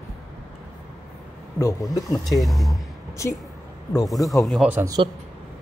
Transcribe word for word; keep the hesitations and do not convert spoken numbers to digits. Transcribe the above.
Đồ của Đức mà trên thì chịu, đồ của Đức hầu như họ sản xuất.